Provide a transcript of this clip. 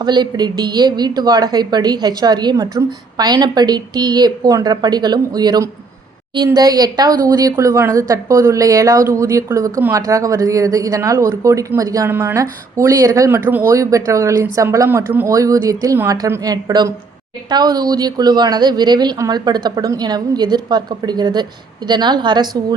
அகவிலைப்படி டிஏ, வீட்டு வாடகைப்படி ஹெச்ஆர்ஏ மற்றும் பயணப்படி டிஏ போன்ற படிகளும் உயரும். இந்த எட்டாவது ஊதியக்குழுவானது தற்போதுள்ள ஏழாவது ஊதியக்குழுவுக்கு மாற்றாக வருகிறது. இதனால் 1 கோடிக்கும் அதிகமான ஊழியர்கள் மற்றும் ஓய்வு பெற்றவர்களின் சம்பளம் மற்றும் ஓய்வூதியத்தில் மாற்றம் ஏற்படும். எட்டாவது ஊதியக்குழுவானது விரைவில் அமல்படுத்தப்படும் எனவும் எதிர்பார்க்கப்படுகிறது. இதனால் அரசு.